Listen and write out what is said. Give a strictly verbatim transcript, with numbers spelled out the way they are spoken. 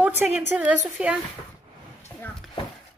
Gode ting indtil videre, Sofia. Ja.